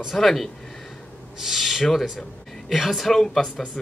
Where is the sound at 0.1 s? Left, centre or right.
Centre.